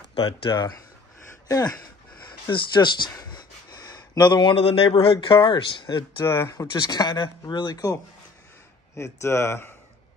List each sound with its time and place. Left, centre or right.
0.1 s speech: left
2.5 s speech: left
3.2 s speech: left
6.1 s speech: left
6.7 s speech: left
8.9 s speech: left